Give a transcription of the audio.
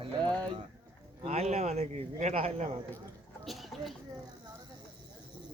আইলে মানে কি বিরাট আইলে মানে।